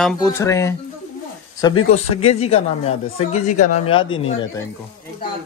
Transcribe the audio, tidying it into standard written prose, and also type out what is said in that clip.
नाम पूछ रहे हैं सभी को। सग्गे जी का नाम याद है, सग्गी जी का नाम याद ही नहीं रहता इनको।